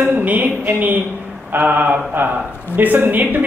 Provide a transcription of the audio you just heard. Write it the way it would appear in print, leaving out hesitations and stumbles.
Doesn't need to be.